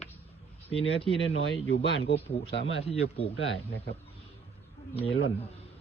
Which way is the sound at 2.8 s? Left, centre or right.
Left.